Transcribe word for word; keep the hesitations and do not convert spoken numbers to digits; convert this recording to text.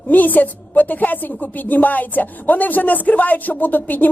Місяць потихесеньку піднімається. Вони вже не скривають, що будуть піднімати.